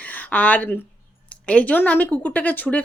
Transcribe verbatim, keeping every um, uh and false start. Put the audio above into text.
আর এই জন্য আমি কুকুরটাকে ছুঁড়ে।